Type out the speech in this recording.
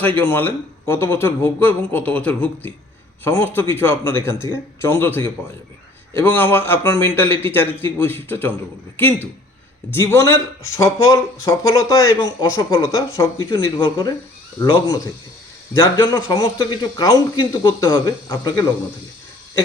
জন্মালেন, কত বছর ভোগ্য এবং কত বছর ভুক্তি, সমস্ত কিছু আপনার এখান থেকে চন্দ্র থেকে পাওয়া যাবে। এবং আপনার মেন্টালিটি, চারিত্রিক বৈশিষ্ট্য চন্দ্র বলবে। কিন্তু জীবনের সফলতা এবং অসফলতা সব কিছু নির্ভর করে লগ্ন থেকে, যার জন্য সমস্ত কিছু কাউন্ট কিন্তু করতে হবে আপনাকে লগ্ন থেকে।